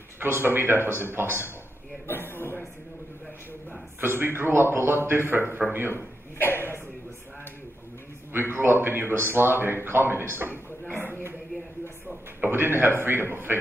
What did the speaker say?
Because for me that was impossible. Jer mi smo odrasli mnogo drugačije od vas. Because we grew up a lot different from you. Mi smo odrasli u Jugoslaviji, u komunizmu. We grew up in Yugoslavia in communism. I kod nas nije da je vjera bila slobodna. But we didn't have freedom of faith.